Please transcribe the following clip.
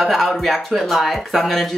I thought I would react to it live because I'm gonna do